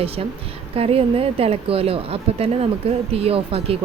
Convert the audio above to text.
ശേഷം കറി ഒന്ന് തിളക്കുമല്ലോ, അപ്പോൾ തന്നെ നമുക്ക് തീ ഓഫാക്കി.